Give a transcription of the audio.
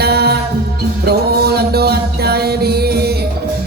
ครูลำดวนใจดี